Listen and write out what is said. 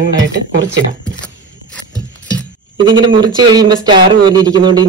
ആയിട്ട് മുറിച്ചിടാം. ഇതിങ്ങനെ മുറിച്ച് കഴിയുമ്പോൾ സ്റ്റാർ പോലെ ഇരിക്കുന്നതുകൊണ്ട്.